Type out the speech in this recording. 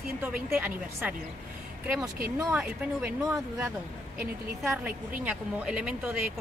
120 aniversario. Creemos que el PNV no ha dudado en utilizar la ikurriña como elemento de